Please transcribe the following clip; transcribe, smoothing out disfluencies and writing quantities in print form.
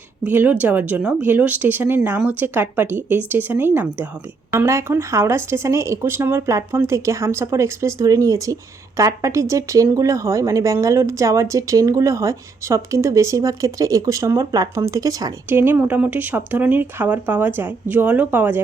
ভেলোর যাওয়ার জন্য। ভেলোর স্টেশনের নাম হচ্ছে কাটপাটি, এই স্টেশনেই নামতে হবে। আমরা এখন হাওড়া স্টেশনে 21 নম্বর প্ল্যাটফর্ম থেকে হামসাফর এক্সপ্রেস ধরে নিয়েছি। কাটপাটির যে ট্রেনগুলো হয়, মানে ব্যাঙ্গালোর যাওয়ার যে ট্রেনগুলো হয়, সব কিন্তু বেশিরভাগ ক্ষেত্রে 21 নম্বর প্ল্যাটফর্ম থেকে ছাড়ে। ট্রেনে মোটামুটি সব ধরনের খাবার পাওয়া যায়, জলও পাওয়া যায়।